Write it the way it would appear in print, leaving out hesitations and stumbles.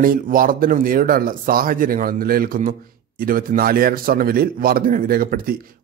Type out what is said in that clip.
വർധനവ് നേരിടാനുള്ള സാഹചര്യങ്ങൾ നിലനിൽക്കുന്നു. 24 ക്യാരറ്റ് സ്വർണ്ണവിലയിൽ വർധനവ് രേഖപ്പെടുത്തി.